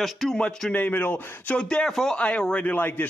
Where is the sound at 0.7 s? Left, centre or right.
Left.